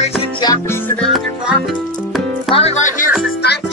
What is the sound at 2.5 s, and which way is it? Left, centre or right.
Music, left.